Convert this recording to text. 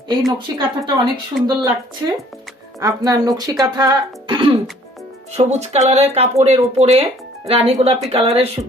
এই নকশি কাঁথাটা অনেক সুন্দর লাগছে। আপনার নকশি কাঁথা সবুজ কালারের কাপড়ের ওপরে রানী গোলাপি কালারের।